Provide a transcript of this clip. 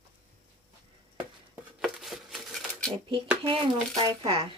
ใส่พริกแห้งลงไปค่ะ